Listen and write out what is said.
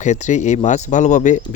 ক্ষেত্রে এই মাছ ভালোভাবে।